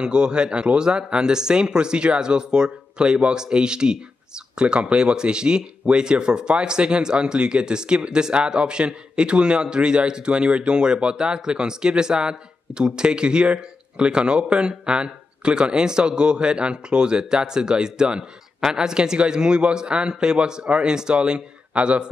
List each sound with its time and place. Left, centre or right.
0.0 s speech: right